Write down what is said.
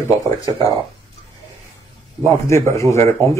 D'autres, etc. Donc, je vous ai répondu.